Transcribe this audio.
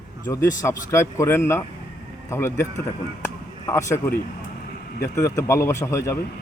যদি সাবস্ক্রাইব করেন না তাহলে দেখতে থাকুন, আশা করি দেখতে দেখতে ভালোবাসা হয়ে যাবে।